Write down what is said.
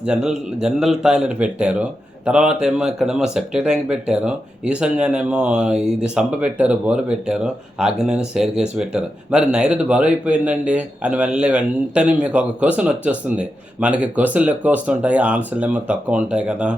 General toilet పెట్టారు. తర్వాత ఏమో ఇక్కడేమో సెప్టిక్ ట్యాంక్ పెట్టారు. ఈశాన్యానేమో ఇది సంప పెట్టారు, బోరు పెట్టారు, ఆగ్నేయాన్ని స్టేర్ కేసు పెట్టారు. మరి నైరుతి బరువు అయిపోయిందండి అని మళ్ళీ వెంటనే మీకు ఒక క్వశ్చన్ వచ్చేస్తుంది. మనకి క్వశ్చన్లు ఎక్కువ వస్తుంటాయి, ఆన్సర్లు ఏమో తక్కువ ఉంటాయి కదా.